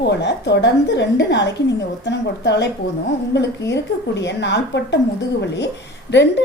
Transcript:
போல் தொடர்ந்து 2 நாளைக்கு நீங்கள் ஒத்தடம் கொடுத்தாலே போதும். உங்களுக்கு இருக்கக்கூடிய நாள்பட்ட முதுகு வலி 2